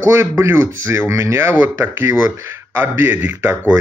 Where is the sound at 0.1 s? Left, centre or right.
Right.